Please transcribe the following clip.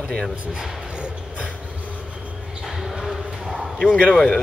Bloody amateurs. You wouldn't get away.